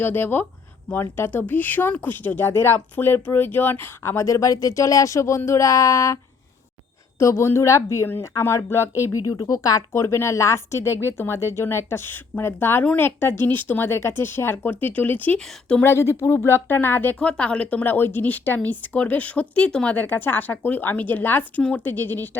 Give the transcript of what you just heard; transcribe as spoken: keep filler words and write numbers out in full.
দেব। মনটা তো ভীষণ খুশি। যাদের ফুলের প্রয়োজন আমাদের বাড়িতে চলে আসো বন্ধুরা। তো বন্ধুরা, আমার ব্লগ এই ভিডিওটুকু কাট করবে না, লাস্টে দেখবে। তোমাদের জন্য একটা মানে দারুণ একটা জিনিস তোমাদের কাছে শেয়ার করতে চলেছি। তোমরা যদি পুরো ব্লগটা না দেখো তাহলে তোমরা ওই জিনিসটা মিস করবে। সত্যিই তোমাদের কাছে আশা করি আমি যে লাস্ট মুহূর্তে যে জিনিসটা।